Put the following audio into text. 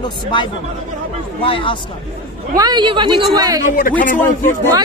Orthodox Bible? Why ask her? Why are you running away? Which one? Why